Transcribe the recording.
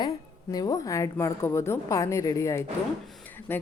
ನೀವು ಆ್ಯಡ್ ಮಾಡ್ಕೋಬೋದು. ಪಾನಿ ರೆಡಿ ಆಯಿತು.